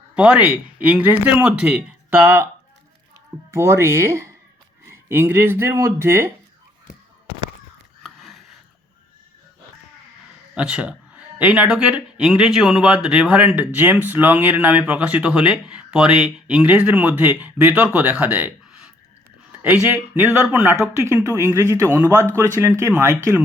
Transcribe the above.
পরে ইংরেজদের মধ্যে, আচ্ছা, এই নাটকের ইংরেজি অনুবাদ reverend James long এর নামে প্রকাশিত হলে পরে ইংরেজদের মধ্যে বিতর্ক দেখা দেয়। এই যে নীলদর্পণ নাটকটি কিন্তু ইংরেজিতে অনুবাদ করেছিলেন কে? মাইকেল।